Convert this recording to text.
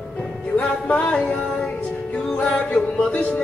You have my eyes, you have your mother's.